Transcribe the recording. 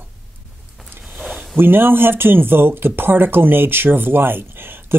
We now have to invoke the particle nature of light. The